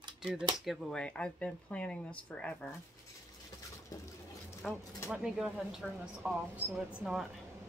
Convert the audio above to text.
Do this giveaway. I've been planning this forever. Oh, let me go ahead and turn this off so it's not.